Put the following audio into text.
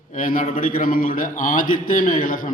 നടപടിക്രമങ്ങളുടെ ആദ്യത്തെ മേഖല.